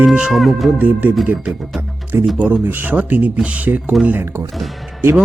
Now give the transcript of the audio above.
তিনি সমগ্র দেবদেবীদের দেবতা, তিনি পরমেশ্বর, তিনি বিশ্বের কল্যাণকর্তা। এবং